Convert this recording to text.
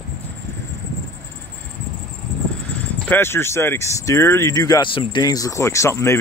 Passenger side exterior, you do got some dings, look like something maybe